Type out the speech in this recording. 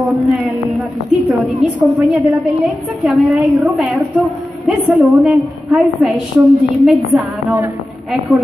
Con il titolo di Miss Compagnia della Bellezza chiamerei Roberto del Salone High Fashion di Mezzano. Eccolo.